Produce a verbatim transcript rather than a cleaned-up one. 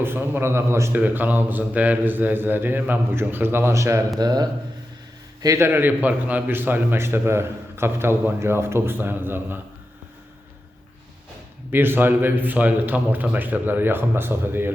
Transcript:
Olsun, Murad Əmlak T V kanalımızın dəyərli izləyiciləri, mən bu gün Xırdalan şəhərində Heydər Əliyev Parkına, bir saylı məktəbə, Kapital Banka, avtobus dayanacağına, bir saylı və üç saylı tam orta məktəblərə yaxın məsafədə yerləşir.